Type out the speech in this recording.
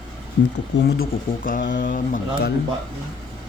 Kuko mo do, kuko ka magkal. Guba.